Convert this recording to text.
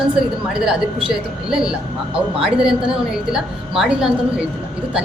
Sir ಇದನ್ನು ಮಾಡಿದರೆ ಅದಕ್ಕೆ ಖುಷಿ ಆಯಿತು. ಇಲ್ಲ ಇಲ್ಲ, ಅವ್ರು ಮಾಡಿದ್ದಾರೆ ಅಂತಲೇ ನಾನು ಹೇಳ್ತಿಲ್ಲ, ಮಾಡಿಲ್ಲ ಅಂತಲೂ ಹೇಳ್ತಿಲ್ಲ. ಇದು.